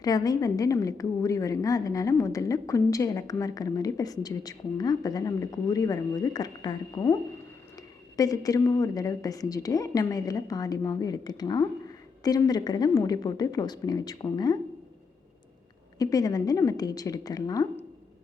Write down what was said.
ரவை வந்து நம்மளுக்கு ஊறி வருங்க. அதனால் முதல்ல கொஞ்சம் இலக்கமாக இருக்கிற மாதிரி பிசைஞ்சு வச்சுக்கோங்க. அப்போ தான் நம்மளுக்கு ஊறி வரும்போது கரெக்டாக இருக்கும். இப்போ இதை திரும்பவும் ஒரு தடவை பிசைஞ்சிட்டு நம்ம இதில் பாதி மாவு எடுத்துக்கலாம். திரும்ப இருக்கிறத மூடி போட்டு க்ளோஸ் பண்ணி வச்சுக்கோங்க. இப்போ இதை வந்து நம்ம தேய்ச்சி எடுத்துடலாம்.